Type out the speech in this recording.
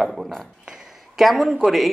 পারবো না। কেমন করে এই